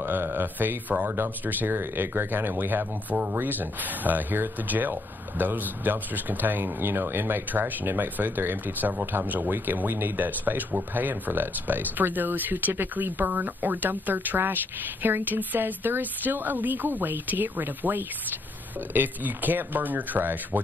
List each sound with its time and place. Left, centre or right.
0.0 s speech: right